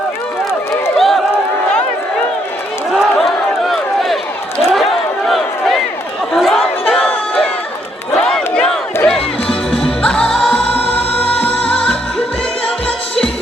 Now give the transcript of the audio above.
아, 그대여.